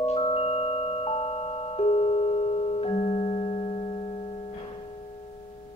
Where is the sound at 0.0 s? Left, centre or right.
Centre.